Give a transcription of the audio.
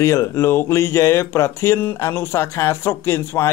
រៀល។ លោកលីយេ ប្រធានអនុសាខាស្រុកគៀនស្វាយ។